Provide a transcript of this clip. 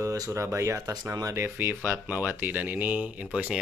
Surabaya atas nama Devi Fatmawati, dan ini invoice-nya ya.